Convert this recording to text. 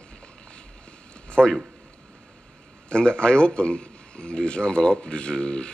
For you. And I open this envelope, this.